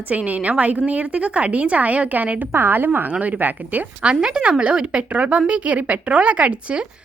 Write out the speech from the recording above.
വെച്ച് കഴിഞ്ഞാൽ വൈകുന്നേരത്തേക്ക് കടിയും ചായ വെക്കാനായിട്ട് പാലും വാങ്ങണം ഒരു പാക്കറ്റ്. എന്നിട്ട് നമ്മൾ ഒരു പെട്രോൾ പമ്പിൽ കയറി പെട്രോളൊക്കെ അടിച്ച്.